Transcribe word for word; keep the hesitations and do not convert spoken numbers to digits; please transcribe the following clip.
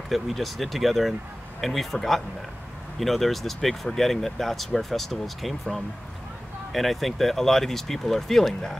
That we just did together, and, and we've forgotten that. You know, there's this big forgetting that that's where festivals came from. And I think that a lot of these people are feeling that.